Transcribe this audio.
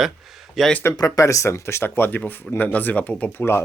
Ja jestem preppersem, to się tak ładnie nazywa.